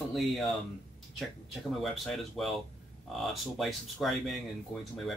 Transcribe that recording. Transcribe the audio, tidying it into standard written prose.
Definitely check out my website as well. So by subscribing and going to my website.